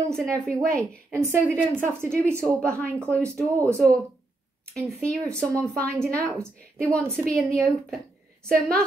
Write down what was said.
In every way, and so they don't have to do it all behind closed doors or in fear of someone finding out. They want to be in the open. So